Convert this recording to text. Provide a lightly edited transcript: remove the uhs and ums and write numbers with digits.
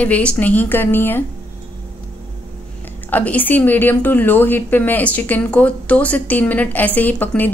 Waste नहीं करनी है। अब इसी medium to low heat पे मैं इस चिकन को 2 से 3 मिनट ऐसे ही पकने।